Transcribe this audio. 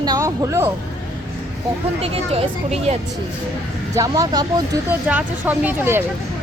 নেওয়া হলো, কখন থেকে চয়েস করেই যাচ্ছি। জামা কাপড় জুতো যা আছে সব নিয়ে চলে যাবে।